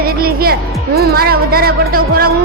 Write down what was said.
જેટલી છે. હું મારા વધારે પડતો ખોરાક હું.